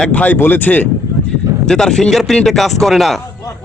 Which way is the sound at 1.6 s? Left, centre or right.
Centre.